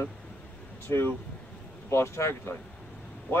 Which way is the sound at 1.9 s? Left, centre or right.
Left.